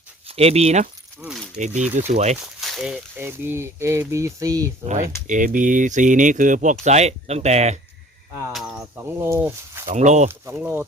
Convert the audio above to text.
AB นะ AB คือสวย A A B A B C สวย A B C นี่คือพวกไซส์ตั้งแต่ 2 โล 2 โล 2 โล。